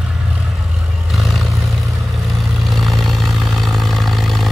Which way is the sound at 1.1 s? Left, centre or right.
Centre.